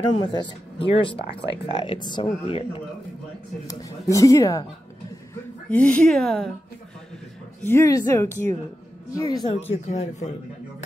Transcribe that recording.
Him with his ears back like that. It's so weird. Yeah. Yeah. You're so cute. You're so cute, Calliope.